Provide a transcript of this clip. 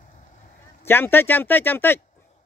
ចាំតិចចាំតិចចាំតិច។